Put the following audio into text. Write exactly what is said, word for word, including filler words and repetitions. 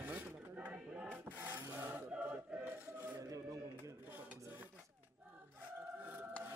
Udongo mwingine kutoka.